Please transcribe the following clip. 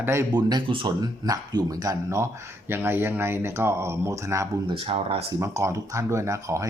ได้บุญได้กุศลหนักอยู่เหมือนกันเนาะยังไงยังไงเนี่ยก็โมทนาบุญกับชาวราศีมังกรทุกท่านด้วยนะขอให้